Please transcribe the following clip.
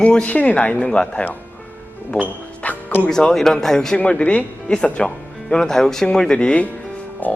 너무 신이 나 있는 것 같아요. 뭐 딱 거기서 이런 다육식물들이 있었죠. 이런 다육식물들이.